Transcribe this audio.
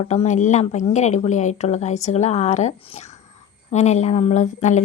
എല്ലാം ഭയങ്കര അടിപൊളിയായിട്ടുള്ള കാഴ്ചകൾ, ആറ്, അങ്ങനെയെല്ലാം നമ്മൾ നല്ല.